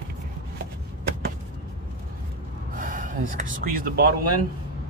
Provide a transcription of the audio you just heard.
Squeeze the bottle in.